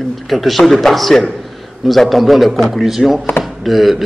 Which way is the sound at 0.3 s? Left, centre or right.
Centre.